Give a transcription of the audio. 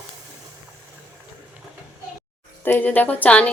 তো এই যে দেখো চা।